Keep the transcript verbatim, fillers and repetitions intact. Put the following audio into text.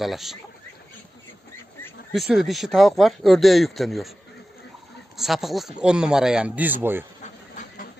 Bir sürü dişi tavuk var. Ördeğe yükleniyor. Sapıklık on numara yani, diz boyu.